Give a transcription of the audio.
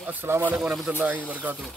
अस्सलाम वालेकुम रहमतुल्लाहि व बरकातुहू।